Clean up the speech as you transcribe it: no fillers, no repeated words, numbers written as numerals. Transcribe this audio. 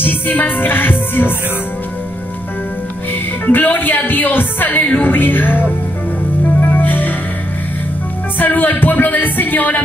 Muchísimas gracias. Gloria a Dios, aleluya. Saludo al pueblo del Señor.